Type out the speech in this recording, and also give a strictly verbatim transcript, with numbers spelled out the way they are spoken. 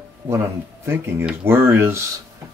What I'm thinking is, where is